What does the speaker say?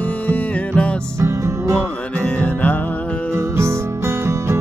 In us, one in us.